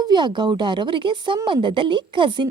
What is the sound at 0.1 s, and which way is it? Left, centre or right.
A woman's voice, right.